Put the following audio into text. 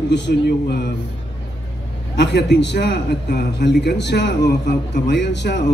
Gusto niyong akyatin siya at halikan siya o kamayan siya o